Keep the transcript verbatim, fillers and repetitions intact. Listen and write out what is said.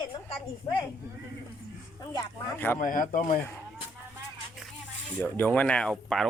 ล่นน้ำกันอีกเว้ย ต้องอยากมา ครับ ตัวใหม่ฮะตัวใหม่ เดี๋ยวเดี๋ยวว่านาเอาปลา